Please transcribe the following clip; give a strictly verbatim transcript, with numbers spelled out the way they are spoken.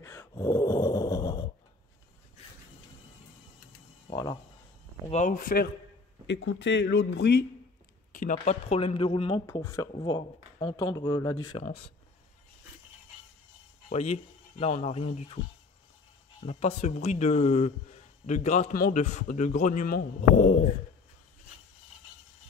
Voilà. On va vous faire écouter l'autre bruit qui n'a pas de problème de roulement pour faire voir, entendre la différence. Vous voyez, là on n'a rien du tout. On n'a pas ce bruit de, de grattement, de, de grognement.